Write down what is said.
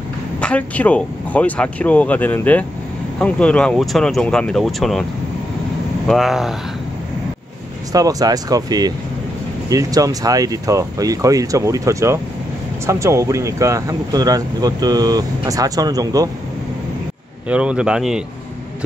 8kg, 거의 4kg가 되는데 한국 돈으로 한 5,000원 정도 합니다. 5,000원. 와. 스타벅스 아이스 커피 1.42리터, 거의 1.5리터죠. 3.5불이니까 한국 돈으로 이것도 한 4,000원 정도? 여러분들 많이.